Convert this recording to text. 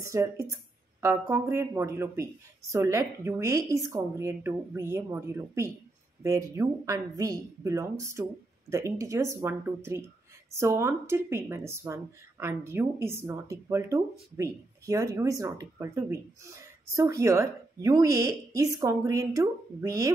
Consider it's congruent modulo P. So let UA is congruent to VA modulo P, where U and V belongs to the integers 1, 2, 3, so on till p minus 1, and U is not equal to V. Here U is not equal to V. So here UA is congruent to VA.